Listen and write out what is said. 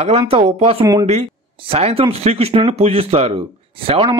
పగలంతా ఉపవాసం ఉండి సాయంత్రం శ్రీకృష్ణుని పూజిస్తారు. శ్రావణ.